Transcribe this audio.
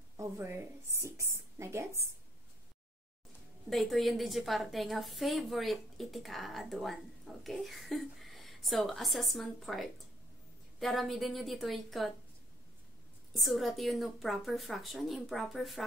over 6. Nagets? Daytoyen diay parte nga favorite iti kaaaduan. Okay? So, assessment part. Ti aramidenyo ditoy ket isuratyo no proper fraction, improper fraction,